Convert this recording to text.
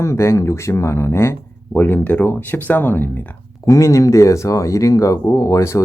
1160만원에 월임대료 14만원입니다. 국민임대에서 1인 가구 월소.